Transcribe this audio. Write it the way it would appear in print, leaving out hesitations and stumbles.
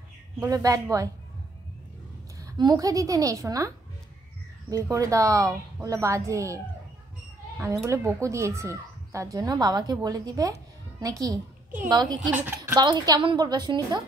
বলবে bad boy. মুখে দিতে নেই সোনা, বের করে দাও, বলে বাজে। আমি বলে বকু দিয়েছি, তার জন্য বাবাকে বলে দিবে নাকি? বাবাকে কেমন বলবে শুনি তো?